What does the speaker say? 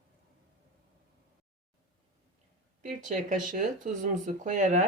1 çay kaşığı tuzumuzu koyarak.